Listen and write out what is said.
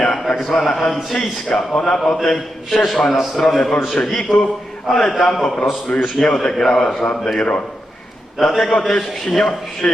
Tak zwana halicyjska, ona potem przeszła na stronę bolszewików, ale tam po prostu już nie odegrała żadnej roli. Dlatego też przy